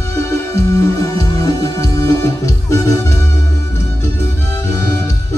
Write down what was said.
(no speech)